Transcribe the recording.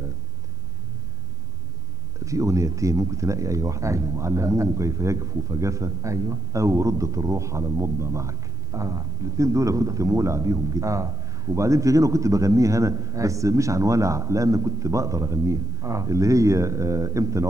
في أغنيتين ممكن تنقي اي واحدة منهم، علموه كيف يجفو فجفا، أو ردت الروح على المضنى معك. الاثنين دول كنت مولع بيهم جدا. وبعدين في غنوة كنت بغنيها أنا، بس مش عن ولع، لأن كنت بقدر اغنيها، اللي هي إمتى.